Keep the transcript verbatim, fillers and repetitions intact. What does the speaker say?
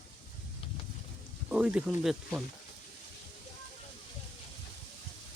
ওই দেখুন বেতফল।